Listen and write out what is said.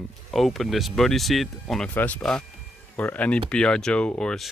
Open this buddy seat on a Vespa or any Piaggio or